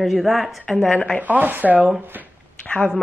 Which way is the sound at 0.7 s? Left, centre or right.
Centre.